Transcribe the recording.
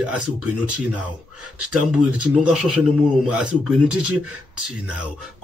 Asi upenyu tiinawo. Titambure tichinonga svosve nemuromo, asi upenyu tiinawo.